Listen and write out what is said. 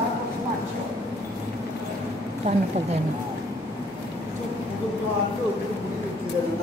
Paano pag ano?